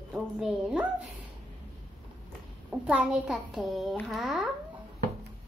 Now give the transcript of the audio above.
O Vênus, o planeta Terra.